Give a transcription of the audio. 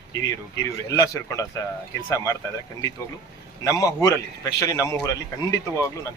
ಹಿರಿಯರು ಕಿರಿಯರು ಎಲ್ಲ ಸೇರ್ಕೊಂಡು ಕೆಲಸ ಮಾಡ್ತಾ ಇದ್ದಾರೆ. ಖಂಡಿತವಾಗ್ಲೂ ನಮ್ಮ ಊರಲ್ಲಿ, ಸ್ಪೆಷಲಿ ನಮ್ಮ ಊರಲ್ಲಿ ಖಂಡಿತವಾಗ್ಲೂ ನಾನು.